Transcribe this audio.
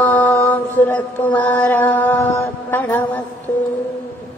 சுரத்குமாரார்ப்பணமஸ்து.